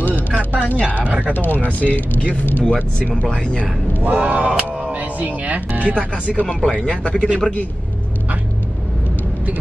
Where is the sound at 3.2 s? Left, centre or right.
Left.